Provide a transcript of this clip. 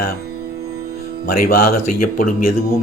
மறைவாக செய்யப்படும் எதுவுமே.